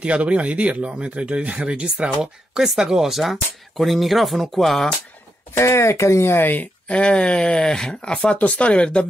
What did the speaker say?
Dimenticato prima di dirlo mentre registravo, questa cosa con il microfono qua, cari miei, ha fatto storia per davvero.